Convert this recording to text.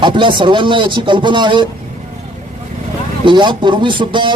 आपल्या सर्वांना याची कल्पना आहे की यापूर्वी सुद्धा.